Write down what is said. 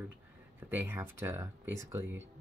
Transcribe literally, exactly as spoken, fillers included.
That they have to basically.